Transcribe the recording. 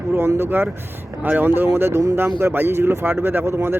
পুরো অন্ধকার, আর অন্ধকারের মধ্যে ধুমধাম করে বাজি যেগুলো ফাটবে দেখো তোমাদের।